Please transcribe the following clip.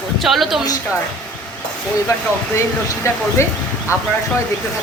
চলো তো। নমস্কার। ও এবার টক দইয়ের লস্যিটা করবে, আপনারা সবাই দেখতে থাকুন।